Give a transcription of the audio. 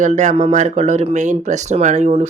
അമ്മമാർക്കുള്ള ഒരു മെയിൻ പ്രശ്നമാണ് യൂണിഫോം.